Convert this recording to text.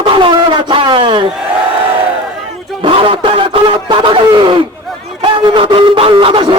ভালো হয়ে গেছে। ভারতের কোন দাদাগিরি এই নতুন বাংলাদেশে।